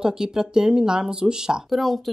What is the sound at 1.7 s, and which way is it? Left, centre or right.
Speech, centre.